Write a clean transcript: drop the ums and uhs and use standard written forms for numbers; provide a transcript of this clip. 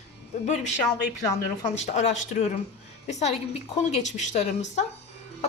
Böyle bir şey almayı planlıyorum falan, işte araştırıyorum vesaire gibi bir konu geçmişti aramızda.